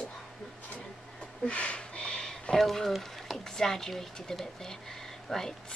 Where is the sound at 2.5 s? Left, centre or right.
Centre.